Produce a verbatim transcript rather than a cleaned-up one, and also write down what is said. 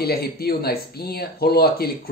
Aquele arrepio na espinha, rolou aquele